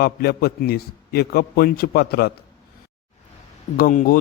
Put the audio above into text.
आपल्या पत्नीस एका पंचपात्रात.